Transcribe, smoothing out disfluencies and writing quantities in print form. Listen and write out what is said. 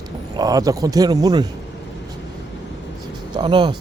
아, 나 컨테이너 문을 따나.